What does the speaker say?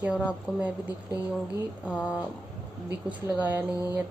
और आपको मैं भी दिख रही होंगी, भी कुछ लगाया नहीं है।